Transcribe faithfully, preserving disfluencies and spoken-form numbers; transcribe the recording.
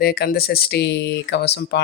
கந்த சஷ்டி கவசம் பா.